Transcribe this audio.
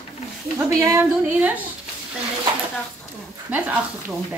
Wat ben jij aan het doen, Ines? Ik ben bezig met de achtergrond. Met de achtergrond.